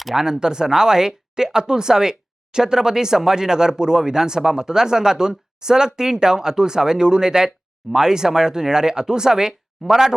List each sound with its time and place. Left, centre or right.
0.2 s speech: right